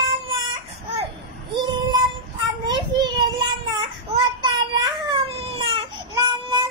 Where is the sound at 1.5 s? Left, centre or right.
Centre.